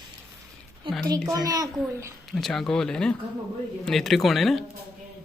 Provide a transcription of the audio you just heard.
ત્રિકોણ, આ ગોલ. અચ્છા, આ ગોલ હે ને? એ ત્રિકોણ હે ને?